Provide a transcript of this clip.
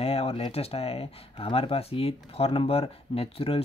नया और लेटेस्ट आया है। हमारे पास ये 4 नंबर नेचुरल।